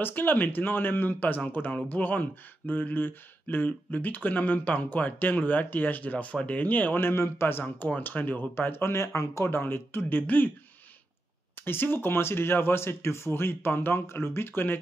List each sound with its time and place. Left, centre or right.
0.0 s speech: left
8.0 s speech: left
11.6 s speech: left